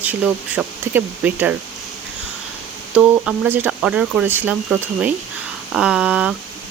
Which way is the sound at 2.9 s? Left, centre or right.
Centre.